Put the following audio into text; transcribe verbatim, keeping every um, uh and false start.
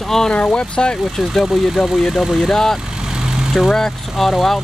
On our website, which is w w w dot direct auto outlet.